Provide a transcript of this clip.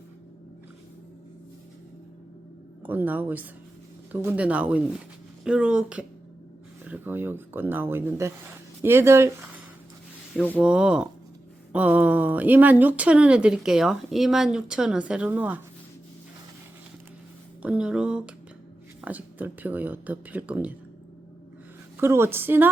꽃 나오고 있어요. 두 군데 나오고 있는데 요렇게, 그리고 여기 꽃 나오고 있는데 얘들 요거 26,000원에 드릴게요. 26,000원 세로노아. 꽃 요렇게 아직 덜 피고요. 더 필 겁니다. 그리고.